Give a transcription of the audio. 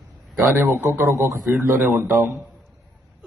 కానీ ఒక్కొక్కరు ఒక్కొక్క ఫీల్డ్లోనే ఉంటాం.